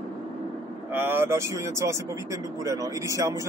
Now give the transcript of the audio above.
A dalšího něco asi po víkendu bude, no. I když já možná